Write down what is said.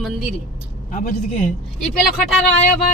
મંદિર. આ બાજુ તો કે? ઈ પેલો ખટારો આવ્યો ભાઈ.